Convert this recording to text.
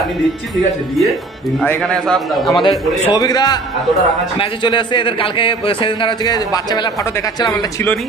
আমি দিচ্ছি, ঠিক আছে, দিয়ে আর এখানে সব আমাদের সৌভিকদা ম্যাচে চলে এসেছে। এদের কালকে সেদিনকার হচ্ছে বাচ্চা বেলা ফটো দেখাচ্ছিলাম, আমাদের ছিল নি।